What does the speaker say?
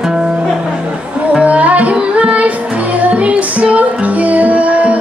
Why am I feeling so guilty?